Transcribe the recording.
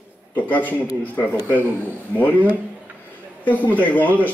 Το κάψιμο του στρατοπέδου Μόρια. Έχουμε τα γεγονότα.